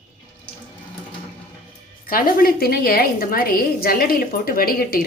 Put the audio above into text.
கழுவுன திணையை இந்த மாதிரி ஜல்லடியில் போட்டு வடிகட்டி.